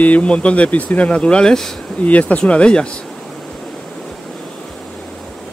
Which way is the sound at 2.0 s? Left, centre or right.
Centre.